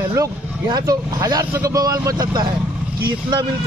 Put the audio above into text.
लोग यहाँ तो 1000 का बवाल मचाता है कि इतना मिलता।